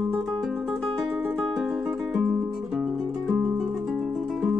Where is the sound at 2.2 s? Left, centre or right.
Centre.